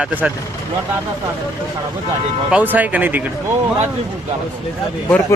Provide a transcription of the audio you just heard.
आता सध्या? पाऊस आहे का नाही तिकडे? भरपूर.